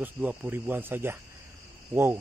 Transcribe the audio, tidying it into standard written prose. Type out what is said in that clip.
ribuan saja. Wow.